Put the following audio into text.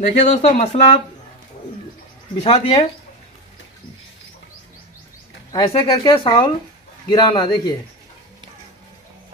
देखिए दोस्तों मसाला बिछा दिए, ऐसे करके चावल गिराना। देखिए।